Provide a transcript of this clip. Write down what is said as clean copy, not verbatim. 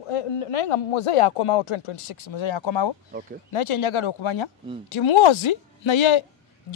Naye nga Muze yakomawo 2026, Muze yakomawo. Naye kyenjagala okumanya nti Muwozi naye.